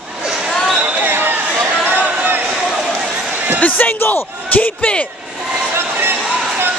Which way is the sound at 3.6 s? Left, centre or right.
Left.